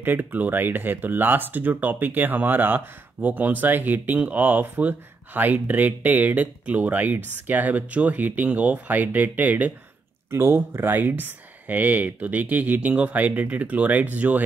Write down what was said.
Chloride है। तो last जो टॉपिक है हमारा वो कौन सा है? Heating of hydrated chlorides. क्या है बच्चों? Heating of hydrated chlorides है। तो देखिए heating of hydrated chlorides जो